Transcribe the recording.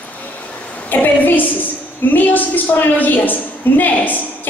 Επενδύσεις, μείωση της φορολογίας, νέες και